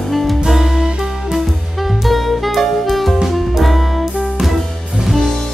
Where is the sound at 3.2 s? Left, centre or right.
Centre.